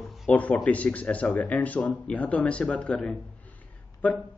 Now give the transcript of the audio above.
और 46 ऐसा हो गया, and so on. यहाँ तो हम ऐसे बात कर रहे हैं, पर।